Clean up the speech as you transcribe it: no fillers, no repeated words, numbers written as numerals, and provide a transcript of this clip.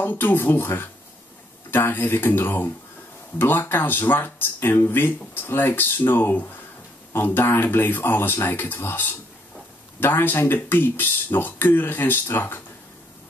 Toe vroeger, daar heb ik een droom. Blakka zwart en wit lijkt snow, want daar bleef alles lijk het was. Daar zijn de pieps nog keurig en strak.